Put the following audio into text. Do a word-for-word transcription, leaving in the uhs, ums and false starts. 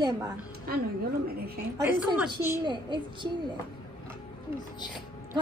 Ma. Ah, no, yo lo me dejé. Es como chile, es chile.